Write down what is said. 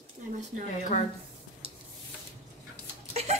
I must know you. Yeah, card.